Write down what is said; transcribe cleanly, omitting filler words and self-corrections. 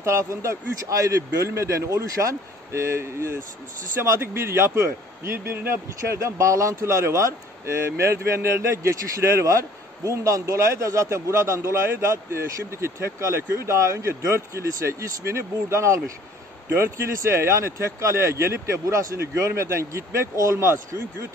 Tarafında 3 ayrı bölmeden oluşan sistematik bir yapı. Birbirine içeriden bağlantıları var. Merdivenlerle geçişler var. Bundan dolayı da zaten buradan dolayı da şimdiki Tekkale köyü daha önce Dört Kilise ismini buradan almış. Dört Kilise'ye yani Tekkale'ye gelip de burasını görmeden gitmek olmaz. Çünkü